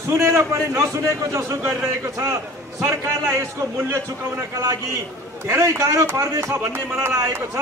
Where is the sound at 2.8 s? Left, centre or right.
Right.